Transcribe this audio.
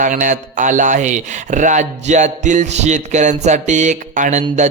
सांगण्यात आला आहे. राज्यातील शेतकऱ्यांसाठी एक आनंदाची.